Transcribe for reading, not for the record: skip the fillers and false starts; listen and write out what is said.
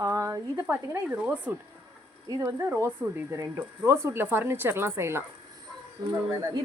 இது பார்த்தீங்கன்னா இது ரோஸ்வுட். இது வந்து ரோஸ்வுட். இது ரெண்டும் ரோஸ்வுட்டில் ஃபர்னிச்சர்லாம் செய்யலாம்.